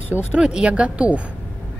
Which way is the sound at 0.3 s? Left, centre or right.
Centre.